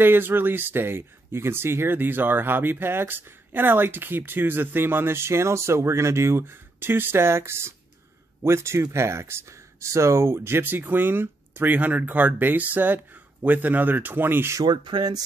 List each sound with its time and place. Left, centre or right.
0.0 s speech: right
14.6 s speech: right